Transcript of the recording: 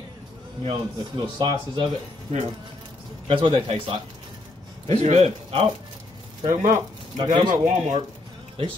You know, the little slices of it. Yeah. That's what they taste like. These are good. Oh, check them out. Got them at Walmart. These.